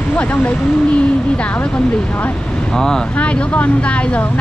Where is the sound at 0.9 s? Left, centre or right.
Left.